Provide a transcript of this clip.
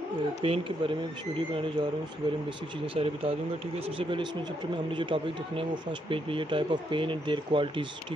Pen के बारे में वीडियो बनाने जा रहा हूँ, उसके बारे में बेसिक चीज़ें सारे बता दूंगा, ठीक है। सबसे पहले इसमें चैप्टर में हमने जो टॉपिक देखना है वो फर्स्ट पेज पे ये type of pain and their qualities, ठीक।